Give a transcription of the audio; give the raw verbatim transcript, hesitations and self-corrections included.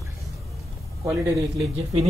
Quality देख लीजिए, finish.